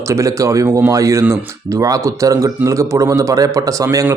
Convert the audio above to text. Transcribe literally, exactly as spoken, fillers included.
ഖിബ്ലക്ക് അഭിമുഖമായിരുന്നു. ദുആക്ക് ഉത്തരം നൽകപ്പെടുമെന്ന് പറയപ്പെട്ട സമയങ്ങൾ.